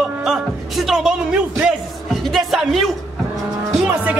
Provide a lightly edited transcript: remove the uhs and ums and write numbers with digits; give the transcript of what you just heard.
Se trombamos mil vezes e dessa mil, uma você